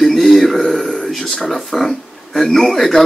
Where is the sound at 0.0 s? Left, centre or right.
Centre.